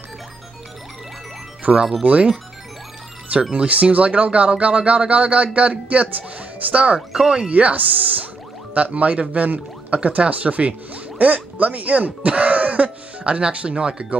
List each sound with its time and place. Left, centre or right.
1.7 s speech: right
2.0 s speech: right
3.5 s speech: right
7.2 s speech: right
7.5 s speech: right